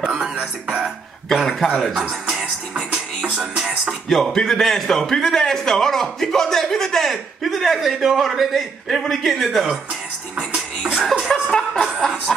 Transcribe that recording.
I'm a nasty guy. Gynecologist. I'm a nasty nigga, and you so nasty. Yo, peep the dance though. Peep the dance though. Hold on. You go there, peep the dance. Peep the dance they doing. Hold on. They really getting it though. Nasty nigga, and you so nasty. Girl, you so